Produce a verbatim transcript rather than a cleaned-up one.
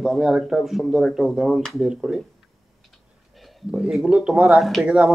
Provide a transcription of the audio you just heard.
আমি আরেকটা সুন্দর একটা উদাহরণ বের করি। তো এগুলো তোমার আঁকতে গেলে আমার।